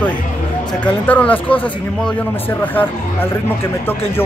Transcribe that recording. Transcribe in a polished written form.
Y se calentaron las cosas y ni modo, yo no me sé rajar al ritmo que me toquen, yo.